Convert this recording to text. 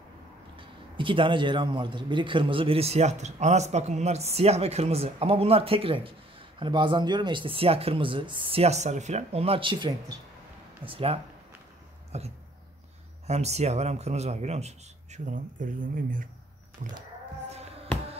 İki tane ceyran vardır. Biri kırmızı, biri siyahtır. Anas bakın bunlar siyah ve kırmızı. Ama bunlar tek renk. Hani bazen diyorum ya işte siyah kırmızı, siyah sarı filan. Onlar çift renktir. Mesela bakın. Hem siyah var hem kırmızı var, görüyor musunuz? Şuradan görülüyor mu bilmiyorum. Burada.